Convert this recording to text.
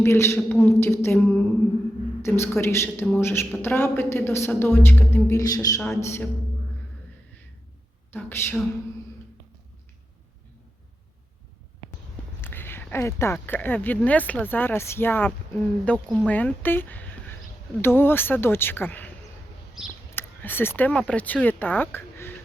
Більше пунктів, тим скоріше ти можеш потрапити до садочка, тим більше шансів. Так що. Так, віднесла зараз я документи до садочка. Система працює так.